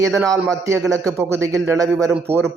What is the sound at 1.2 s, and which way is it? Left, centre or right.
Speech, right.